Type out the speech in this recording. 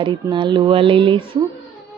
આ રીતના લુવા લઈ લઈશું.